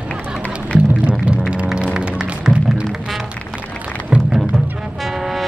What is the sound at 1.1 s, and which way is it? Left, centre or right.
Music, right.